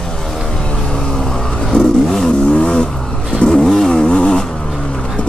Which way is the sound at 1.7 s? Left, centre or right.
Left.